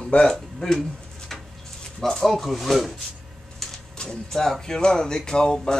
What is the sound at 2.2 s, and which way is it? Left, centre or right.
Speech, centre.